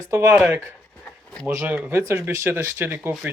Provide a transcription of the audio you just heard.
Towarek. Może wy coś byście też chcieli kupić.